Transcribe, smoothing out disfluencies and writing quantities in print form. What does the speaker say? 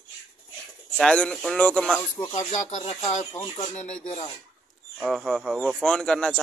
शायद उन लोगों को उसको कब्जा कर रखा है, फोन करने नहीं दे रहा है। ओहो हो, वो फ़ोन करना चाह।